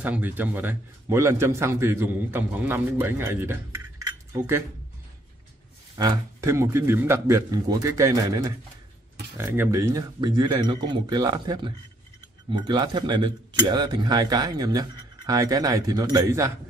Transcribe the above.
Xăng thì châm vào đây. Mỗi lần châm xăng thì dùng cũng tầm khoảng 5 đến 7 ngày gì đấy. Ok. À, thêm một cái điểm đặc biệt của cái cây này nữa này. Đấy, anh em để ý nhá, bên dưới đây nó có một cái lá thép này. Một cái lá thép này nó chẻ ra thành hai cái anh em nhé. Hai cái này thì nó đẩy ra.